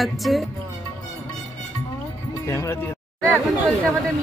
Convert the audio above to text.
যাচ্ছে। এখন চলছে আমাদের।